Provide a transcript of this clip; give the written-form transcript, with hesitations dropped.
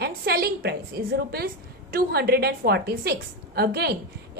And selling price is rupees 246. Again,